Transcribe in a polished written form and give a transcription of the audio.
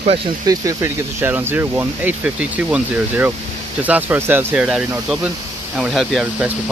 Questions, please feel free to give us a shout on 01 850 2100. Just ask for ourselves here at Audi North Dublin and we'll help you out as best we possibly.